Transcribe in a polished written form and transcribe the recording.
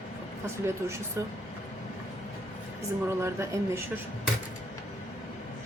Fasulye turşusu. Bizim oralarda en meşhur.